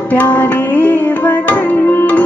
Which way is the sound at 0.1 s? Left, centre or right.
Left.